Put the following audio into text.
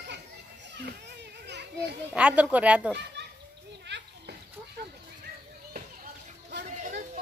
আদর করে, আদর।